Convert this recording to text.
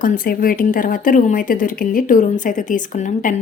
కొంతసేపు వెయిటింగ్ తర్వాత రూమ్ అయితే దొరికింది. 2 రూమ్స్ అయితే తీసుకున్నాం. 10.